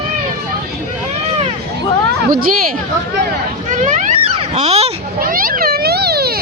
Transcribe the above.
బుజ్జి. ఆ?